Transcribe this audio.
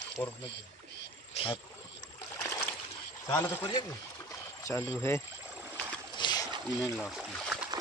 चालू तो करिए। चालू है।